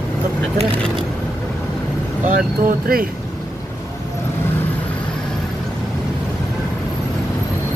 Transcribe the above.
Ito na. 1, 2, 3.